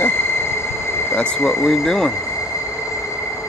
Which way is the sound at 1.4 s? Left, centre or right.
Centre.